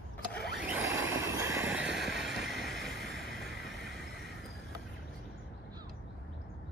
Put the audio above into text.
(no speech)